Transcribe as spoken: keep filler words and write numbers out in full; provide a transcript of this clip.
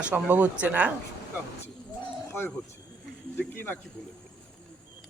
সম্ভব হচ্ছে না। আশঙ্কা হচ্ছে, ভয় হচ্ছে যে কি না কি বলে ফেলি।